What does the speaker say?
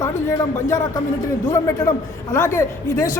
దాడులు చేయడం, బంజారా కమ్యూనిటీని దూరం పెట్టడం, అలాగే ఈ దేశం.